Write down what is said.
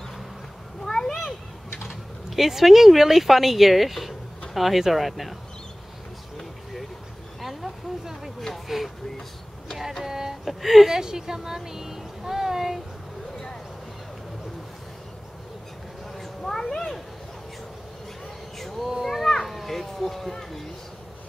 He's swinging really funny, Girish. Oh, he's alright now. He's swinging creatively. And look who's over here. Head forward, please. Yeah, there she come, mommy. Hi. Molly. Head forward, please.